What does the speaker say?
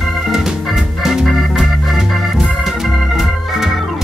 (no speech)